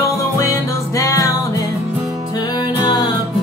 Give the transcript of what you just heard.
Roll the windows down and turn up.